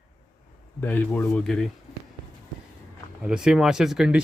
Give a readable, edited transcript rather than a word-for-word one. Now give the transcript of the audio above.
Dashboard वगैरे. आता same अशाच कंडिशन.